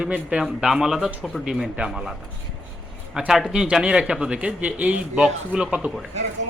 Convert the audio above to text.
ডিমের দাম আলাদা, ছোট ডিমের দাম আলাদা। আচ্ছা, আরেকটা জিনিস জানিয়ে রাখি আপনাদেরকে যে এই বক্সগুলো কত করে?